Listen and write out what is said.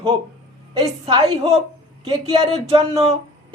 Hope. এই Shai Hope কেকেআরের জন্য।